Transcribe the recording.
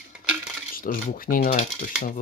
Czy też włóknina, jak ktoś tam